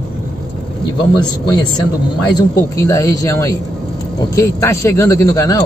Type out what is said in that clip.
E vamos conhecendo mais um pouquinho da região aí. Ok? Tá chegando aqui no canal?